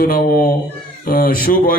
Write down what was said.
ನಾವು ಶೂ.